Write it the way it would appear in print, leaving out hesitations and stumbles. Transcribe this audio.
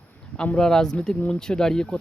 আমরা রাজনৈতিক মঞ্চে দাঁড়িয়ে।